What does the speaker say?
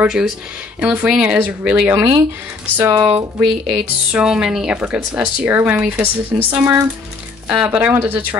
Juice in Lithuania is really yummy. So we ate so many apricots last year when we visited in the summer. But I wanted to try.